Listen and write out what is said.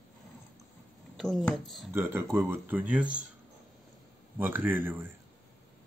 Тунец. Да, такой вот тунец макрелевый.